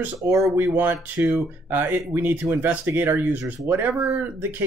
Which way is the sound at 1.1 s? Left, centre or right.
Right.